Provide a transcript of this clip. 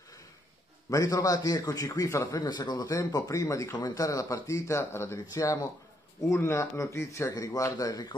Ben ritrovati, eccoci qui fra il primo e il secondo tempo. Prima di commentare la partita, raddrizziamo una notizia che riguarda il ricorso.